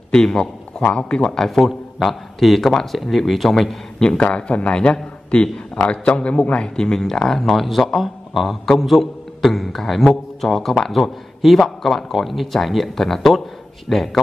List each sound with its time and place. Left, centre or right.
0.1 s a man's voice: left
1.2 s speech: centre
1.7 s a man's voice: centre
4.3 s a man's voice: left; by 14.2 s centre